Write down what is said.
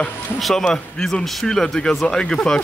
Schau mal, wie so ein Schüler, Digga, so eingepackt.